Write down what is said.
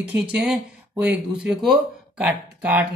खींचे वो एक दूसरे को काट।